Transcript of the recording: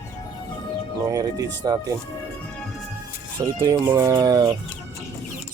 Mga heritage natin. So ito yung mga